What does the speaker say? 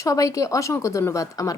সবাইকে অসংখ্য ধন্যবাদ আমার।